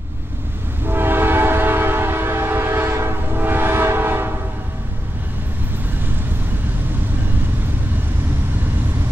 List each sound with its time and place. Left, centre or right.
0.8 s train: right